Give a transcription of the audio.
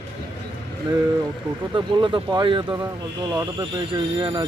মানে টোটোতে পড়লে তো পাওয়াই যেত না, অটোতে পেয়েছে, ইউনিয়ন।